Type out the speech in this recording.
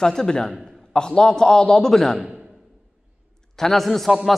Sifati bilan, axloqi odobi bilan, tanasini sotmas.